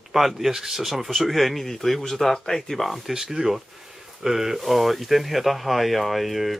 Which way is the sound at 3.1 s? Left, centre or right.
Centre.